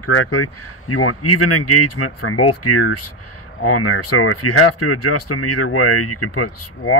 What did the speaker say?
Correctly. You want even engagement from both gears on there. So if you have to adjust them either way, you can put